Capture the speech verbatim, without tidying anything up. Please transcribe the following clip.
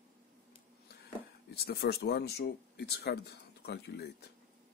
It's the first one, so it's hard to calculate.